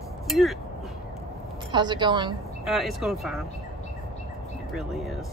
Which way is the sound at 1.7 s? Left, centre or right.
Centre.